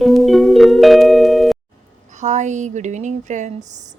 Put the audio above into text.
Hi, good evening friends.